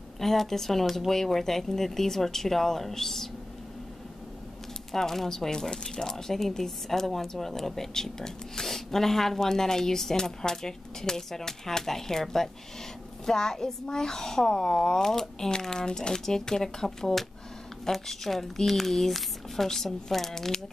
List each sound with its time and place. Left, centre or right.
0.2 s speech: centre
4.9 s speech: centre
5.5 s a woman's voice: left; by 20.5 s centre